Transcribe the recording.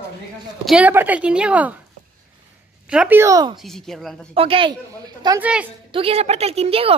¿Quieres ser parte del Team Diego? ¡Rápido! Sí, sí quiero, la neta sí. Ok, entonces, ¿tú quieres ser parte del Team Diego?